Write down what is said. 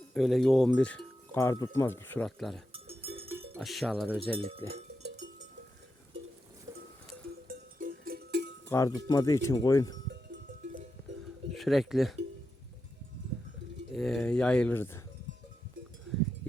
Öyle yoğun bir kar tutmaz bu suratları. Aşağıları özellikle. Kar tutmadığı için koyun sürekli yayılırdı.